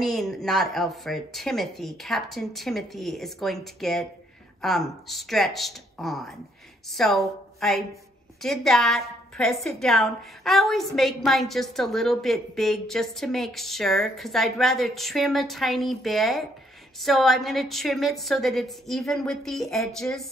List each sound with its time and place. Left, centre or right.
0.0 s a woman's voice: centre